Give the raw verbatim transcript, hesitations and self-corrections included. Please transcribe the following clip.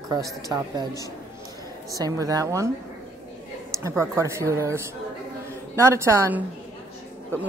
Across the top edge. Same with that one. I brought quite a few of those. Not a ton, but more.